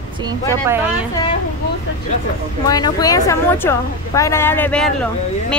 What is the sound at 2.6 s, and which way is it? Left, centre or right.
A woman's voice, centre.